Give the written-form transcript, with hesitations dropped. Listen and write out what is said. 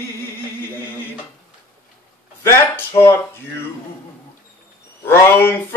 That taught you wrong.